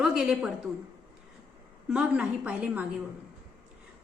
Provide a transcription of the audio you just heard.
गेले परतून, मग नाही पाहिले मागे वळून.